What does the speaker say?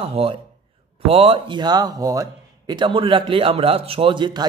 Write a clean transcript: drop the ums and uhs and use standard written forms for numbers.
হয়, ফ ইহা হয়। এটা মনে রাখলে আমরা সহজে থাই।